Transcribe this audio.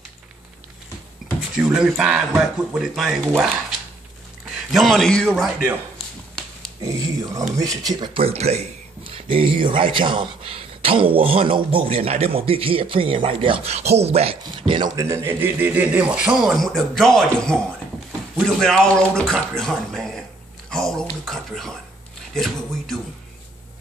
Shoot, let me find right quick where this thing go out. Yon here right there. They here on the Mississippi first play. They here right down. Tony was hunting old boat that night. That my big head friend right there. Hold back. Then my son went to Georgia hunting. We done been all over the country hunting, man. All over the country hunting. That's what we do.